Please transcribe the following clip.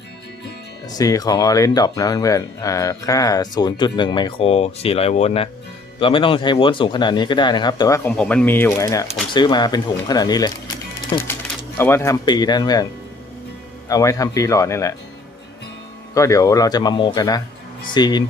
C ของ Orange Drop นะเพื่อนๆค่า 0.1 ไมโคร 400 โวลต์นะ เราไม่ต้องใช้โวลต์สูงขนาดนี้ก็ได้นะครับ แต่ว่าของผมมันมีอยู่ไงเนี่ย ผมซื้อมาเป็นถุงขนาดนี้เลย เอาไว้ทำปีนั่นเพื่อน เอาไว้ทำปีหลอดนี่แหละ ก็เดี๋ยวเราจะมาโมกันนะ C.